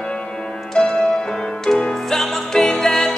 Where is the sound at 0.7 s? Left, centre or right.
Centre.